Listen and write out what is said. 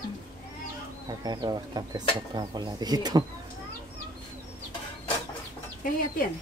Agarra bastante sopa voladito. ¿Qué ya tiene?